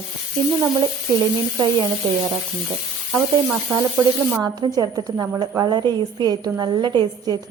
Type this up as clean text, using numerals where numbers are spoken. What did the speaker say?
ഇന്ന് നമ്മൾ കിളിമീൻ ഫ്രൈ ആണ് തയ്യാറാക്കുന്നത്. അവിടുത്തെ മസാലപ്പൊടികൾ മാത്രം ചേർത്തിട്ട് നമ്മൾ വളരെ ഈസി ആയിട്ടും നല്ല ടേസ്റ്റി ആയിട്ടും.